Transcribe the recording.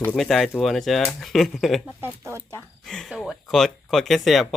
สูตรไม่ตายตัวนะจ๊ะ มาแต่โตจ้ะสูตร ขอแค่แสบ.